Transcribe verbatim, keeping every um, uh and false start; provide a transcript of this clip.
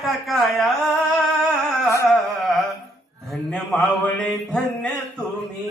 टाकाया, धन्य मावळे धन्य तुम्ही.